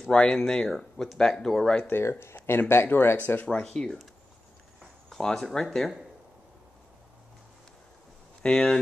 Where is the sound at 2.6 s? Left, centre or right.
Left.